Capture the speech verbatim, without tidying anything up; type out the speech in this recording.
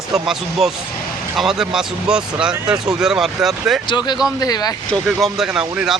তো মাসুদ বস, আমাদের মাসুদ বস রাতে সৌদি আরব হাঁটতে হাঁটতে চোখে কম দেখে ভাই, চোখে কম দেখে না উনি রাত।